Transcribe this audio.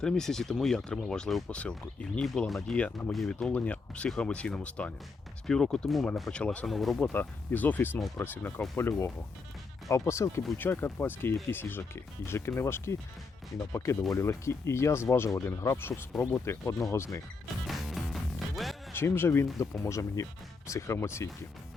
3 місяці тому я отримав важливу посилку, і в ній була надія на моє відновлення у психоемоційному стані. З півроку тому в мене почалася нова робота із офісного працівника в польового. А в посилці був чай карпатський і якісь їжаки. Їжаки не важкі і навпаки доволі легкі, і я зважив один граб, щоб спробувати одного з них. Чим же він допоможе мені в психоемоційці?